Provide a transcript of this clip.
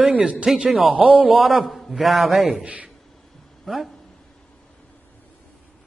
Is teaching a whole lot of garbage. Right?